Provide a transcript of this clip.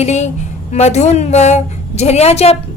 मधून व झऱ्याच्या.